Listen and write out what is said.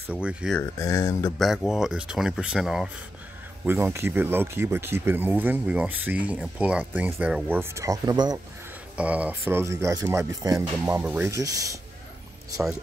So we're here, and the back wall is 20% off. We're gonna keep it low key, but keep it moving. We're gonna see and pull out things that are worth talking about. For those of you guys who might be fans of the Mambarageous, size